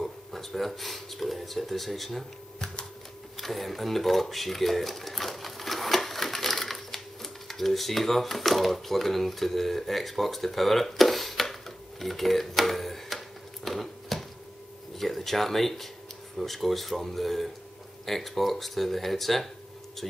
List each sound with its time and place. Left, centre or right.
0.0 s speech: centre
3.3 s speech: centre
13.7 s a sound: centre
15.0 s speech: centre